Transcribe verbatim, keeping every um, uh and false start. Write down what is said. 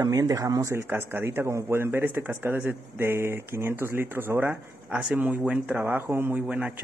También dejamos el cascadita, como pueden ver, este cascada es de, de quinientos litros hora, hace muy buen trabajo, muy buena chamba.